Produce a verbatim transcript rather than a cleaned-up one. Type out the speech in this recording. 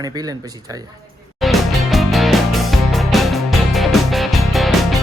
પાણી પી લે ને પછી જઈએ.